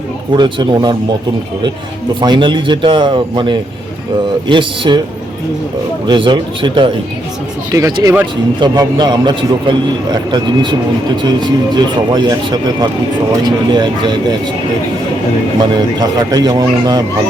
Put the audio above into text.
করেছেন ওনার মতন করে। তো ফাইনালি যেটা মানে এসছে রেজাল্ট, সেটা এইটা। ঠিক আছে, এবার চিন্তা ভাবনা, আমরা চিরকাল একটা জিনিসই বলতে চেয়েছি যে সবাই একসাথে থাকুক, সবাই মিলে এক জায়গায় একসাথে মানে থাকাটাই আমার মনে হয় ভালো।